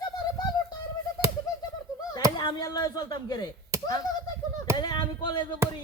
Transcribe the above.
তাইলে আমি আল্লাহ চলতাম কেরে? তাইলে আমি কলেজে পড়ি।